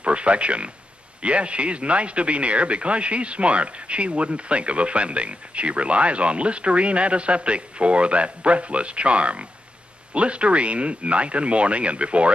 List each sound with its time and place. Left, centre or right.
0.0 s speech: right